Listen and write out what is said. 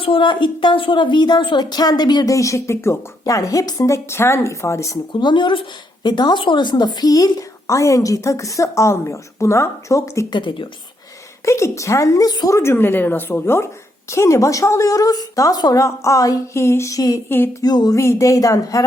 Sonra it'ten sonra we'den sonra can'de bir değişiklik yok. Yani hepsinde can ifadesini kullanıyoruz ve daha sonrasında fiil ing takısı almıyor. Buna çok dikkat ediyoruz. Peki can'li soru cümleleri nasıl oluyor? Can'i başa alıyoruz. Daha sonra I, he, she, it, you, we, they'den.